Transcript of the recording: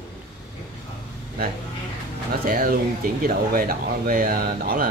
Đây, nó sẽ luôn chuyển chế độ về đỏ, đỏ là.